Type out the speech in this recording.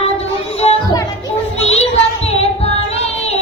আদম যখন মুসিবতে পড়ে।